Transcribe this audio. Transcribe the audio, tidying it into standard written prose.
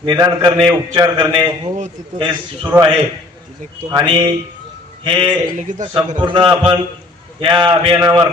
निदान करणे, उपचार करणे हे सुरू आहे आणि हे संपूर्ण आपण या अभियानावर.